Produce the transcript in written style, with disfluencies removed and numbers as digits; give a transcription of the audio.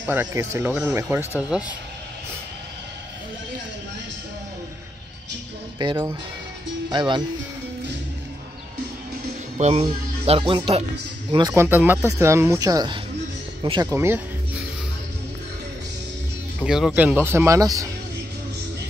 Para que se logren mejor estas dos. Pero ahí van. Pueden dar cuenta, unas cuantas matas te dan mucha, mucha comida. Yo creo que en 2 semanas.